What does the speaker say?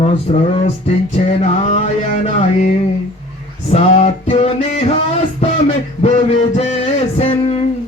సృష్టించెనాయనయే, సత్యుని హస్తమే భువి చేసెన్.